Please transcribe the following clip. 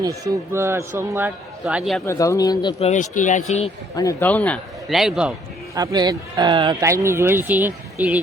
શુભ સોમવાર. તો આજે આપણે ઘઉંની અંદર પ્રવેશ કર્યા છીએ અને ઘઉંના લાઈવ ભાવ આપણે કાયમી જોઈ છીએ એ.